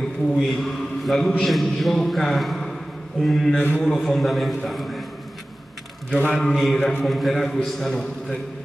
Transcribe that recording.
In cui la luce gioca un ruolo fondamentale. Giovanni racconterà questa notte.